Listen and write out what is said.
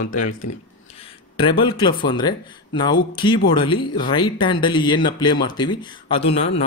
ಅಂತ ಹೇಳ್ತೀನಿ. Treble club ಅಂದರೆ ನಾವು ಕೀಬೋರ್ಡಲ್ಲಿ ರೈಟ್ ಹ್ಯಾಂಡಲ್ಲಿ ಏನನ್ನ ಪ್ಲೇ ಮಾಡ್ತೀವಿ ಅದನ್ನು.